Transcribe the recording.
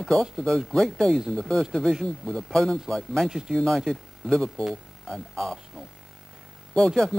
Of course, to those great days in the First Division with opponents like Manchester United, Liverpool and Arsenal. Well, Jeff.